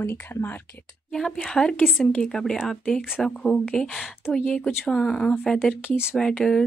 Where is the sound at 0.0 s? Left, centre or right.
Left.